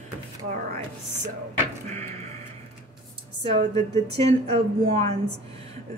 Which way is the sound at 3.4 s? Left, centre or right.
Right.